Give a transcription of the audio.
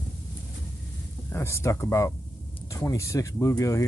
I stuck about 26 bluegill here.